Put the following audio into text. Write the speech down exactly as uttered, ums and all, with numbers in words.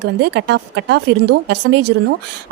வந்து cut off cut off இருந்தும், percentage இருந்தும்.